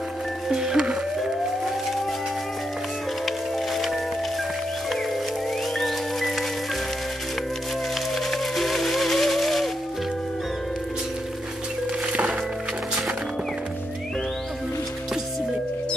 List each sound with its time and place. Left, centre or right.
0.5 s music: centre
3.3 s music: centre
5.8 s music: centre
8.1 s music: centre
12.1 s music: right